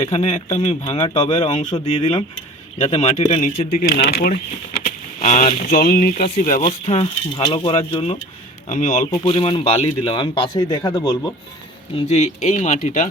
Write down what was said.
এখানে একটা আমি ভাঙা টবের অংশ দিয়ে দিলাম যাতে মাটিটা নিচের দিকে না পড়ে। আর জল নিকাশি ব্যবস্থা ভালো করার জন্য আমি অল্প পরিমাণ বালি দিলাম। আমি পাশেই দেখাতে বলবো যে এই মাটিটা।